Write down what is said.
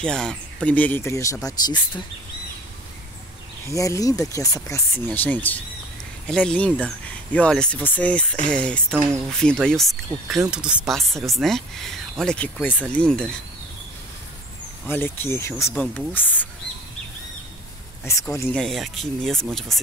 Aqui é a primeira igreja batista. E é linda aqui essa pracinha, gente. Ela é linda. E olha, se vocês estão ouvindo aí o canto dos pássaros, né? Olha que coisa linda. Olha aqui os bambus. A escolinha é aqui mesmo, onde você